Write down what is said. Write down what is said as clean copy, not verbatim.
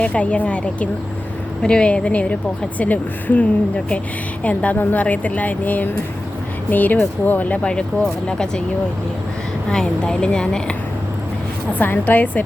കയ്യങ്ങ് അരയ്ക്കുന്നു. ഒരു വേദനയും ഒരു പുകച്ചിലും ഇതൊക്കെ എന്താണെന്നൊന്നും അറിയത്തില്ല. ഇനി നീര് വെക്കുവോ അല്ല പഴുക്കുവോ വല്ലതൊക്കെ ചെയ്യുമോ ഇല്ലയോ. എന്തായാലും ഞാൻ സാനിറ്റൈസർ.